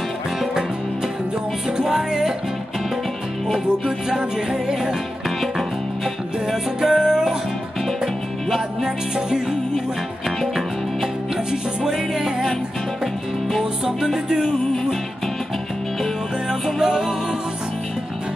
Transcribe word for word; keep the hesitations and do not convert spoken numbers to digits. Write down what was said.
Don't sit quiet over good times you had. There's a girl right next to you, and she's just waiting for something to do. Well, there's a rose.